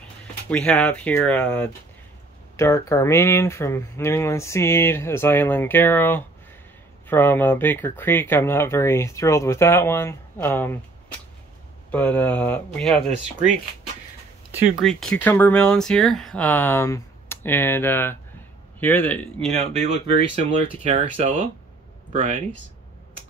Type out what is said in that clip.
We have here a dark Armenian from New England Seed, a Xylengaro from Baker Creek. I'm not very thrilled with that one. But we have this two Greek cucumber melons here. And here that, you know, they look very similar to Carosello varieties.